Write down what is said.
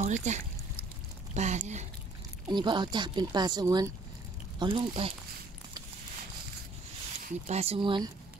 เอาเลยจ้ะ ปลาเนี่ย อันนี้บ่เอาจ้ะ เป็นปลาสงวน เอาลงไป นี่ปลาสงวน